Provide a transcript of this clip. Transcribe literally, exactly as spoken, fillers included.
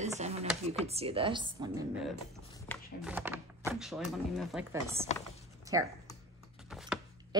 I don't know if you could see this. Let me move. Actually, let me move like this. Here.